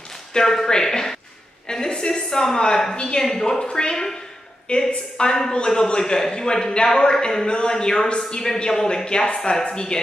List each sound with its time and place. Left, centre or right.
0.3 s a man's voice: centre
4.7 s a man's voice: left
5.1 s a man's voice: centre